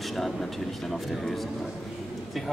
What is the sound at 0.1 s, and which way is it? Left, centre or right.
Speech, centre.